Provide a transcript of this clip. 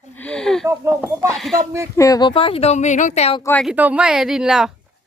ตกลงบ่ปะขี้ต้มอีก เออบ่ป้าขี้ตมอีกน้องแตวกอยขี้ตมไว้ดินแล้ว